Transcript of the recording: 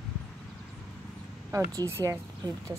Oh jeez, he has to poop.